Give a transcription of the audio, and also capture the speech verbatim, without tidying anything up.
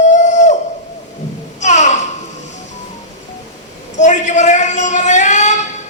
ആ, കോഴിക്ക് പറയാനുള്ളത് പറയാം.